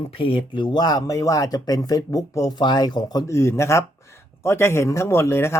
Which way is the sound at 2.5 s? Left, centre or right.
Left.